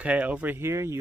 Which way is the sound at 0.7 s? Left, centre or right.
Right.